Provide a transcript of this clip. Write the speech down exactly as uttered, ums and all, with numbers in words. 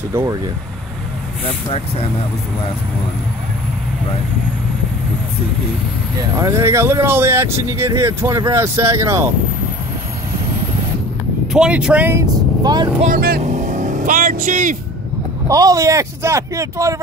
The door again. That frac sand, that was the last one, right? With C P. Yeah. All right, there you go. Look at all the action you get here at twenty-four hour Saginaw. twenty trains, fire department, fire chief, all the action's out here at twenty-four.